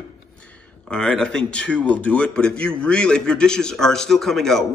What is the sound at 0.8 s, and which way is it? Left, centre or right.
Speech, centre.